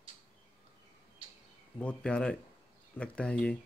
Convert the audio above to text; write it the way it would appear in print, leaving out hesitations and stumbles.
बहुत प्यारा लगता है ये।